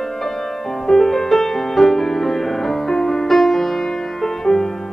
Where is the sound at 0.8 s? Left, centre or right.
Centre.